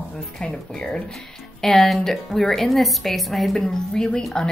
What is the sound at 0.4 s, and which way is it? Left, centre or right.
Speech, left.